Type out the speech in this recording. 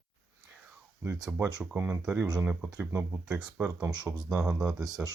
Дивіться, бачу коментарі, вже не потрібно бути експертом, щоб здогадатися,